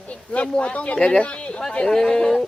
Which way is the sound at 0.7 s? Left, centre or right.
Left.